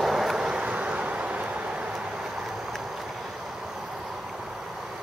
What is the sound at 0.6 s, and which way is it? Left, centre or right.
Vehicle, right.